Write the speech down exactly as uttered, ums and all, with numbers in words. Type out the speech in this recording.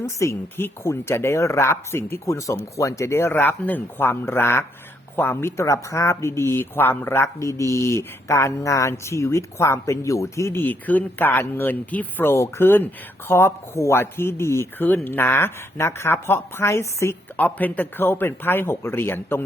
สิ่งที่คุณจะได้รับสิ่งที่คุณสมควรจะได้รับหนึ่งความรัก ความมิตรภาพดีๆ ความรักดีๆ การงานชีวิตความเป็นอยู่ที่ดีขึ้น การเงินที่ flow ขึ้น ครอบครัวที่ดีขึ้นนะนะคะ เพราะไพ่ Six of Pentacle เป็นไพ่หกเหรียญตรง